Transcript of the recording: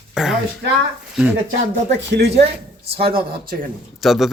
বয়সটা এটা 4 দাঁতে খিল হয়েছে, 6 দাঁত হচ্ছে এখানে। 4 দাঁতে।